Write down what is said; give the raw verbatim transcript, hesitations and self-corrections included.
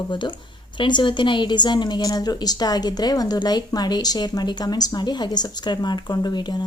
Friends, ಇವತ್ತಿನ ಈ design ನಿಮಗೇನಾದರೂ ಇಷ್ಟ ಆಗಿದ್ದರೆ ಒಂದು ಲೈಕ್ ಮಾಡಿ, ಶೇರ್ ಮಾಡಿ, ಕಮೆಂಟ್ಸ್ ಮಾಡಿ, ಹಾಗೆ ಸಬ್ಸ್ಕ್ರೈಬ್ ಮಾಡಿಕೊಂಡು ವಿಡಿಯೋನ.